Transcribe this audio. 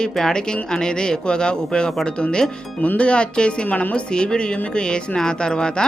ప్యాడికింగ్ అనేది ఎక్కువగా ఉపయోగపడుతుంది. ముందుగా వచ్చేసి మనము సీవీడ్ హ్యూమిక్ వేసిన ఆ తర్వాత.